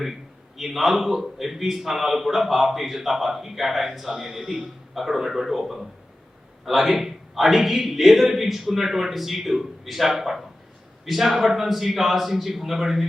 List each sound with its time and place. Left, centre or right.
0.0 s a man's voice: centre